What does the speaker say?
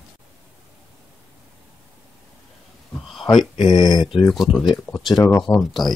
はい、ということで、こちらが本体。